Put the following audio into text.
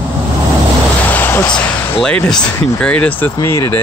What's latest and greatest with me today?